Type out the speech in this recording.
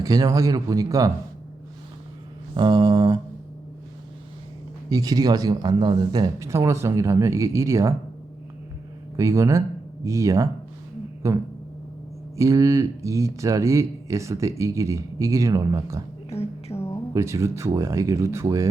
개념 확인을 보니까 이 길이가 지금 안 나왔는데 피타고라스 정리를 하면 이게 1이야. 이거는 2야. 그럼 1, 2짜리 했을 때 이 길이는 얼마일까? 루트 5. 그렇지, 루트 5야. 이게 루트 5예요.